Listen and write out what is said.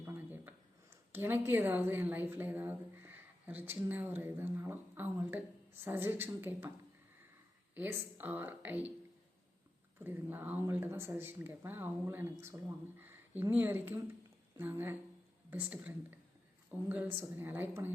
நான் கேட்பேன். எனக்கு ஏதாவது என் லைஃப்பில் ஏதாவது ஒரு சின்ன ஒரு இதுனாலும் அவங்கள்ட்ட சஜஷன் கேட்பேன். எஸ்ஆர்ஐ, புரியுதுங்களா? அவங்கள்ட்ட தான் சஜஷன் கேட்பேன். அவங்களும் எனக்கு சொல்லுவாங்க. இன்னி வரைக்கும் நாங்கள் பெஸ்ட் ஃப்ரெண்டு. உங்கள் சுகன்யா. லைக் பண்ணுங்கள்.